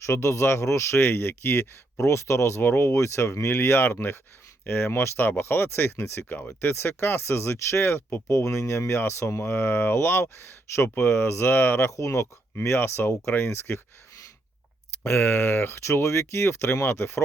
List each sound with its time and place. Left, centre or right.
0.0 s speech: left
2.9 s speech: left
12.5 s speech: left
15.0 s speech: left